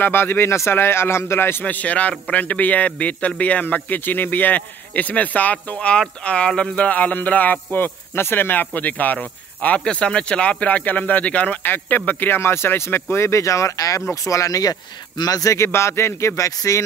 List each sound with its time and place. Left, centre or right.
0.0 s speech: left
1.6 s a man's voice: left
15.5 s speech: left